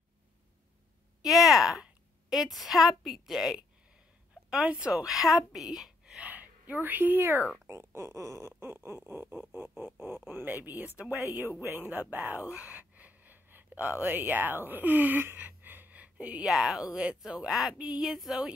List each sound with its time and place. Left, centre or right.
1.2 s a woman's voice: centre
4.5 s speech: centre
4.9 s speech: centre
6.1 s speech: right
7.6 s speech: right
8.5 s speech: right
11.2 s speech: right
16.4 s speech: centre
17.7 s a sound: centre
18.1 s speech: centre